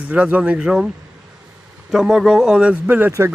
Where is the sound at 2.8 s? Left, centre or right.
Right.